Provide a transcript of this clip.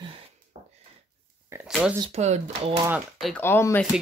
So let's just put a lot, like all my figures.